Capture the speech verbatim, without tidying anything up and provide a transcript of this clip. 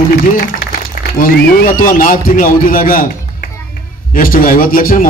ಹೋಗಿದ್ವಿ. ಒಂದು ಮೂರು ಅಥವಾ ನಾಲ್ಕು ತಿಂಗಳ ಅವಧಿದಾಗ ಎಷ್ಟು ಐವತ್ತು ಲಕ್ಷ.